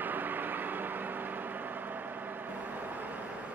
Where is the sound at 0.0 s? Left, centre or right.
Right.